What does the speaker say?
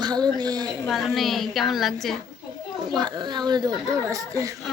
ভালো নেই। ভালো নেই, কেমন লাগছে? ভালো লাগলো, দৌড় দৌড় আসছে।